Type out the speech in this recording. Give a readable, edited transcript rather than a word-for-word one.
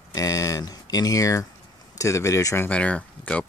And in here to the video transmitter, GoPro.